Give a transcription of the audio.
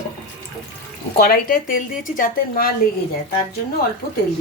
কড়াইটায় তেল দিয়েছি যাতে না লেগে যায়, তার জন্য অল্প তেল।